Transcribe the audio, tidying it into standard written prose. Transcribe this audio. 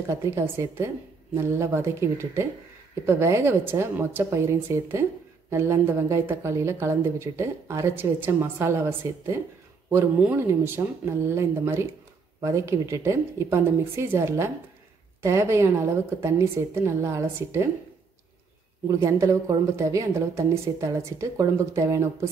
கத்திரிக்காய் சேர்த்து நல்லா வதக்கி விட்டுட்டு இப்போ வேக வச்ச மொச்சை பயிரையும் சேர்த்து நல்லா அந்த வெங்காய தக்காளியில் கலந்து விட்டுட்டு அரைச்சி வச்ச மசாலாவை சேர்த்து ஒரு 3 நிமிஷம் நல்லா இந்த மாதிரி வதக்கி விட்டுட்டு இப்போ அந்த மிக்சி ஜாரில் தேவையான அளவுக்கு தண்ணி சேர்த்து நல்லா அலசிட்டு உங்களுக்கு எந்த அளவுக்கு குழம்பு தேவையோ அந்தளவுக்கு தண்ணி சேர்த்து அலசிட்டு குழம்புக்கு தேவையான உப்பு.